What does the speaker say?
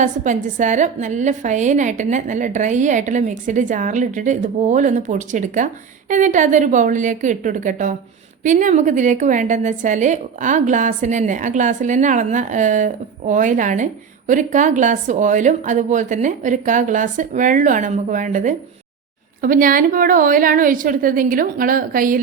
Glass പഞ്ചസാര നല്ല ഫൈനായിട്ട് തന്നെ നല്ല ഡ്രൈ ആയിട്ടുള്ള മിക്സിയുടെ ജാറിലിട്ടിട്ട് ഇതുപോലെ ഒന്ന് പൊടിച്ചെടുക്കുക. എന്നിട്ട് അതൊരു ബൗളിലേക്ക് ഇട്ട് കൊടുക്കുക കേട്ടോ. പിന്നെ നമുക്കിതിലേക്ക് വേണ്ടതെന്ന് വെച്ചാൽ ആ ഗ്ലാസ്സിൽ തന്നെ അളന്ന ഓയിലാണ്. ഒരു കാ ഗ്ലാസ് ഓയിലും അതുപോലെ തന്നെ ഒരു കാ ഗ്ലാസ് വെള്ളവുമാണ് നമുക്ക് വേണ്ടത്. അപ്പോൾ ഞാനിപ്പോൾ ഇവിടെ ഓയിലാണ് ഒഴിച്ചു കൊടുത്തതെങ്കിലും നിങ്ങൾ കയ്യിൽ